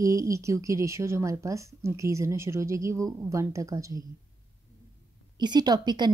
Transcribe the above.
AEQ की ratio जो हमारे पास इंक्रीज़ होना शुरू हो जाएगी, वो 1 तक आ जाएगी। इसी टॉपिक का।